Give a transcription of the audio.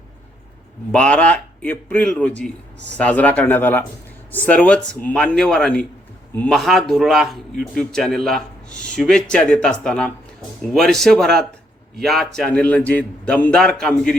12 April रोजी साजरा करण्यात आला. सर्वच मान्यवरांनी महाधुरळा यूट्यूब चॅनेलला शुभेच्छा देत असताना वर्षभरात या चॅनेलनं जे दमदार कामगिरी.